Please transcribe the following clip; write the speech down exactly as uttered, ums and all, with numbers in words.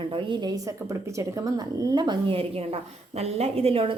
കണ്ടോ, ഈ ലേസൊക്കെ പിടിപ്പിച്ചെടുക്കുമ്പോൾ നല്ല ഭംഗിയായിരിക്കും കണ്ടോ. നല്ല ഇതിലോട്.